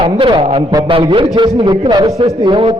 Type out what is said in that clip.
అందరూ 14 ఏళ్ళు చేసిన వ్యక్తులు అరెస్ట్ చేస్తే ఏమవుతుంది?